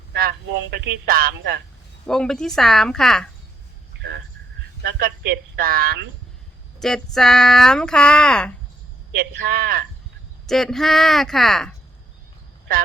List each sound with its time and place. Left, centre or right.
0.1 s speech: right
2.0 s speech: centre
3.9 s a sound: right
4.8 s speech: right
6.8 s speech: centre
9.1 s speech: right
10.4 s speech: centre